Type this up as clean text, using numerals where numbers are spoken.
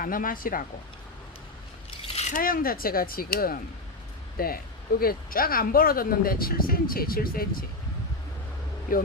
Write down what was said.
가늠하시라고. 사형 자체가 지금 네, 요게 쫙 안 벌어졌는데 7cm, 7cm. 요.